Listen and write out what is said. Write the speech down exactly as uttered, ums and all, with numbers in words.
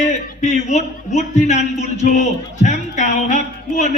พี่วุฒิวุฒินันท์บุญชู แชมป์เก่าครับงวด